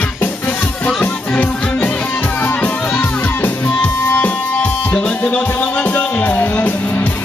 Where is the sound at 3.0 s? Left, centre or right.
Left.